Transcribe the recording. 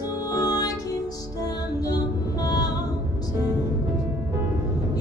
I can stand the mountains.